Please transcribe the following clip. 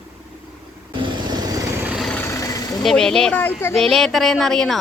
ഇതിന്റെ വില എത്രയെന്ന് അറിയണോ?